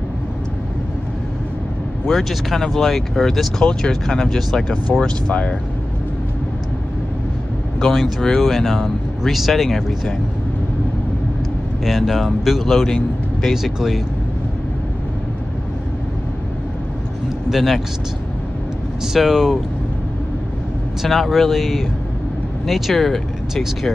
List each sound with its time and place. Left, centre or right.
2.0 s speech: centre
5.0 s speech: centre
7.8 s speech: centre
11.8 s speech: centre
17.5 s speech: centre
19.1 s speech: centre
21.0 s speech: centre